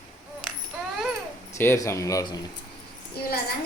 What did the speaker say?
சரி சாமி, விளாடு சாமி. இவ்வளோதாங்க.